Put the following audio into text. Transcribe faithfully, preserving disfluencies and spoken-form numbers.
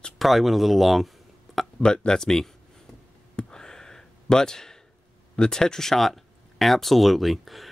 It's probably went a little long, but that's me. But the Tetrashot, absolutely.